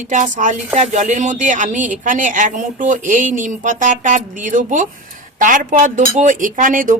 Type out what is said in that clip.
7 litre জলের মধ্যে আমি এখানে এক মুঠো এই নিম পাতাটা দিয়ে দেবো। তারপর দেবো এখানে দেবো।